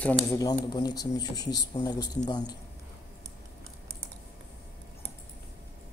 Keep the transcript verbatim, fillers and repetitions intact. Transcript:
Strony wygląda, bo nie chcę mieć już nic wspólnego z tym bankiem.